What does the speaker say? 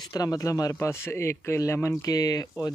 इस तरह मतलब हमारे पास एक लेमन के और।